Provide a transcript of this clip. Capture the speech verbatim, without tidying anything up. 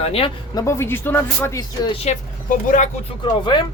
Nie? No bo widzisz, tu na przykład jest e, siew po buraku cukrowym.